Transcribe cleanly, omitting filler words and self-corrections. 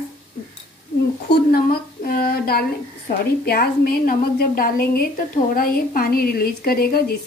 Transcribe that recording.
खुद नमक डालने, सॉरी, प्याज में नमक जब डालेंगे तो थोड़ा ये पानी रिलीज करेगा, जिससे।